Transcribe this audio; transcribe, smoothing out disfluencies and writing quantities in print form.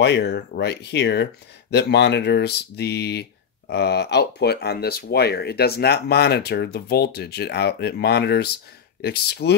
Wire right here that monitors the output on this wire. It does not monitor the voltage. It monitors exclusively.